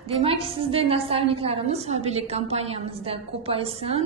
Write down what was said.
Demak, sizday наставник larimiz Faberlic kompaniyamizda ko'paysin.